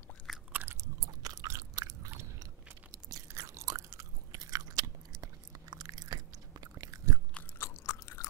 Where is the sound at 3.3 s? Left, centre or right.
Right.